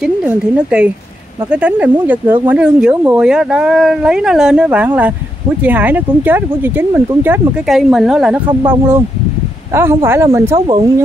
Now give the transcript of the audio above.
Chính thì mình thì nó kỳ, mà cái tính thì muốn giật ngược mà nó đương giữa mùa á, đó lấy nó lên đó bạn, là của chị Hải nó cũng chết, của chị Chính mình cũng chết, mà cái cây mình nó là nó không bông luôn. Đó không phải là mình xấu bụng.